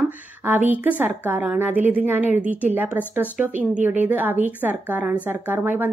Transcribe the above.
അവീക്ക് സർക്കാരാണ്. അതിലിത് ഞാൻ എഴുതിയിട്ടില്ല. Press trust of ഇന്ത്യയുടേത് അവീക് സർക്കാരാണ്. സർക്കാരുമായി